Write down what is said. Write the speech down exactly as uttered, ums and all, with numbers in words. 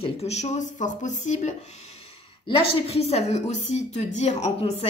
Quelque chose, fort possible. Lâcher prise, ça veut aussi te dire en conseil.